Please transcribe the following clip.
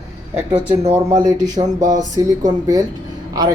একটা হচ্ছে normal addition বা সিলিকন বেল্ট, আর।